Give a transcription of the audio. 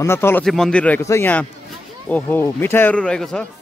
भन्दा तल चाहिँ मन्दिर रहेको छ। यहाँ ओहो मिठाईहरू रहेको छ।